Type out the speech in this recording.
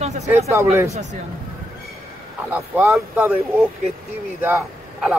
Establece a la falta de objetividad, a la